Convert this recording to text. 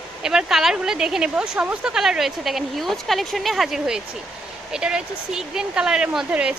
এবার কালারগুলো দেখে নেব, সমস্ত কালার রয়েছে। দেখেন হিউজ কালেকশন নিয়ে হাজির হয়েছি। এটা রয়েছে সি গ্রিন কালারের মধ্যে রয়েছে।